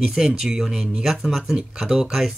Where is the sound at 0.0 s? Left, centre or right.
Centre.